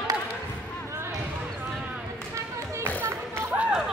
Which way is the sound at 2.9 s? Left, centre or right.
Right.